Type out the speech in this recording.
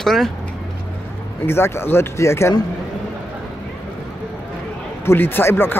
Tunnel. Wie gesagt, solltet ihr erkennen. Polizeiblockade.